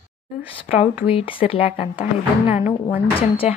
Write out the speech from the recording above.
Sprout wheat ಸೆರೆಲ್ಯಾಕ್ ಅಂತ. ಇದನ್ನು ನಾನು 1 ಚಮಚ.